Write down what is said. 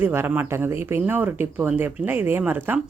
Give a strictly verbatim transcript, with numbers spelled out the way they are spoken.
வரமாட்டேங்குது. இப்போ இன்னொரு டிப்பு வந்து எப்படின்னா, இதே மாதிரி தான்.